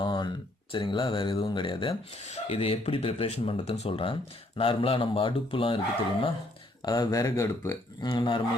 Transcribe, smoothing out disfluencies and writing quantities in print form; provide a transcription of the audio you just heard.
சரிங்களா? வேறு எதுவும் கிடையாது. இது எப்படி ப்ரிப்ரேஷன் பண்ணுறதுன்னு சொல்கிறேன். நார்மலாக நம்ம அடுப்புலாம் இருக்குது தெரியுமா? அதாவது விறகு அடுப்பு. நார்மலாக.